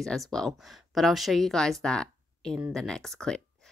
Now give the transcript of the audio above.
As well. But I'll show you guys that in the next clip.